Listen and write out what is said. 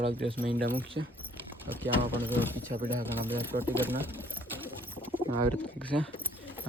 થોડાક દિવસમાં ઈંડા મૂકશે. બાકી આમાં પણ જો પીછા પડ્યા ઘણા બધા ચોટીગરના. આવી રીતે છે.